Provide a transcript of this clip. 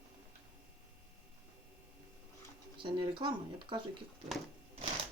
Це не реклама, я показую, які купила.